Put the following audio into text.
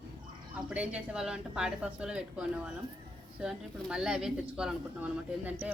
అప్పుడు ఏం చేసేవాళ్ళం అంటే పాడి పశువులు పెట్టుకునే వాళ్ళం. సో అంటే ఇప్పుడు మళ్ళీ అవే తెచ్చుకోవాలనుకుంటున్నాం అనమాట. ఏంటంటే.